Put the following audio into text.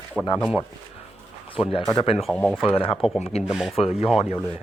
ขวดน้ำทั้งหมด ส่วนใหญ่ก็จะเป็นของมองเฟอร์นะครับเพราะผมกินแต่มองเฟอร์ยี่ห้อเดียวเลย